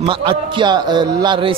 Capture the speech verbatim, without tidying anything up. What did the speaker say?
Ma a chi ha eh, la